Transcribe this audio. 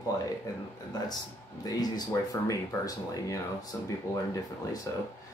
Play, and that's the easiest way for me personally. You know, some people learn differently, so.